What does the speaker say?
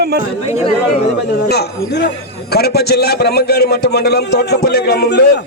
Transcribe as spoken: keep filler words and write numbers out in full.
కడప జిల్లా బ్రహ్మంగారి మఠ మండలం తోట్లపల్లి గ్రామంలో.